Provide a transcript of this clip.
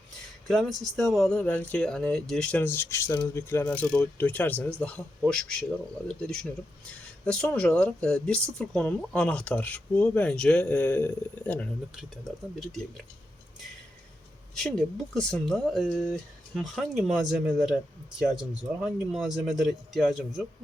Klemens isteğe bağlı. Belki hani girişlerinizi çıkışlarınızı bir klemense dökerseniz daha hoş bir şeyler olabilir diye düşünüyorum. Ve sonuç olarak 1-0 konumu anahtar. Bu bence en önemli kriterlerden biri diyebilirim. Şimdi bu kısımda hangi malzemelere ihtiyacımız var, hangi malzemelere ihtiyacımız yok?